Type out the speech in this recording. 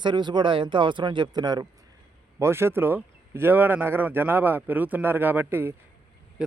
Service కూడా ఎంతో అవసరం అని చెప్తున్నారు. భవిష్యత్తులో విజయవాడ నగరం జనాభా పెరుగుతున్నారు కాబట్టి.